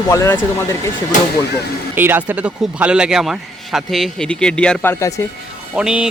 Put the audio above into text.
বলার আছে তোমাদেরকে, সেগুলোও বলবো। এই রাস্তাটা তো খুব ভালো লাগে আমার। সাথে এদিকে ডিয়ার পার্ক আছে, অনেক।